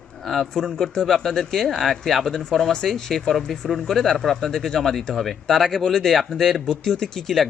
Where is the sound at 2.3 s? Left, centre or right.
Centre.